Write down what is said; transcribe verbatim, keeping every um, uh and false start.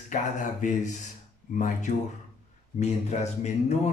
Cada vez mayor. Mientras menor.